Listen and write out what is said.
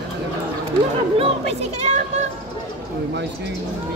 Naka-blue pa si kaya pa. Uy, mais kayo.